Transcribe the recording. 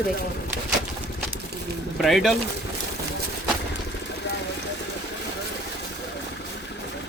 देखेंगे। ब्राइडल।